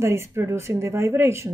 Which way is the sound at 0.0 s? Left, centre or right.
Right.